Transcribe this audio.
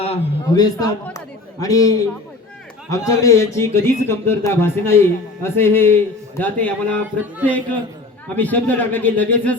हवे असतात आणि आमच्याकडे यांची कधीच कमतरता भासे नाही. असे हे दाते आम्हाला प्रत्येक आम्ही शब्द टाकला की लगेचच.